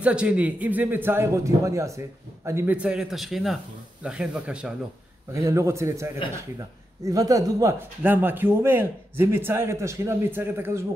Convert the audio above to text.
מצד שני, אם זה מצער אותי, מה אני אעשה? אני מצער את השכינה. לכן בבקשה, לא. אני לא רוצה לצער את השכינה. הבנת הדוגמה? למה? כי הוא אומר, זה מצער את השכינה, מצער את הקדוש ברוך.